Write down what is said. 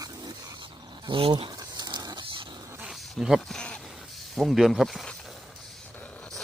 โอ้ นี่ครับ วงเดือนครับ